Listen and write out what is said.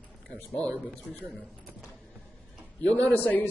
Kind of smaller, but it's pretty certain. You'll notice I use